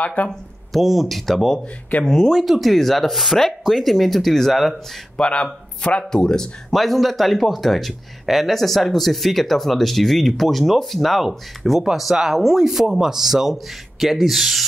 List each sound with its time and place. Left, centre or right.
0.0 s speech: left
0.7 s speech: centre
2.3 s speech: centre
5.1 s speech: left
6.7 s speech: centre